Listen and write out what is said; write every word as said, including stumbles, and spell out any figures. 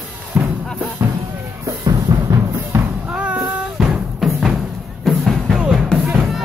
Ah. Do it.